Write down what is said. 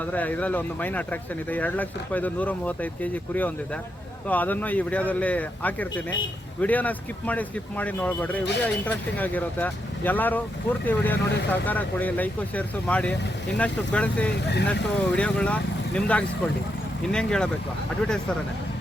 ಆದರೆ ಇದರಲ್ಲಿ ಒಂದು ಮೈನ್ ಅಟ್ರಾಕ್ಷನ್ ಇದೆ. 2 ಲಕ್ಷ ರೂಪಾಯಿದು 135 ಕೆಜಿ ಕುರಿ ಒಂದಿದೆ. ಸೊ ಅದನ್ನು ಈ ವಿಡಿಯೋದಲ್ಲಿ ಹಾಕಿರ್ತೀನಿ. ವಿಡಿಯೋನ ಸ್ಕಿಪ್ ಮಾಡಿ ಸ್ಕಿಪ್ ಮಾಡಿ ನೋಡ್ಬೇಡ್ರಿ. ವಿಡಿಯೋ ಇಂಟ್ರೆಸ್ಟಿಂಗ್ ಆಗಿರುತ್ತೆ. ಎಲ್ಲರೂ ಪೂರ್ತಿ ವಿಡಿಯೋ ನೋಡಿ ಸಹಕಾರ ಕೊಡಿ, ಲೈಕು ಶೇರ್ಸು ಮಾಡಿ, ಇನ್ನಷ್ಟು ಬೆಳೆಸಿ, ಇನ್ನಷ್ಟು ವಿಡಿಯೋಗಳನ್ನ ನಿಮ್ದಾಗಿಸ್ಕೊಳ್ಳಿ. ಇನ್ನೆಂಗೆ ಹೇಳಬೇಕು, ಅಡ್ವರ್ಟೈಸ್ ಥರನೇ.